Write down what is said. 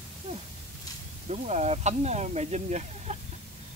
Đúng là thánh mẹ Vinh vậy.